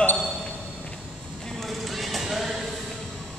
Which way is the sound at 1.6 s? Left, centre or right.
Centre.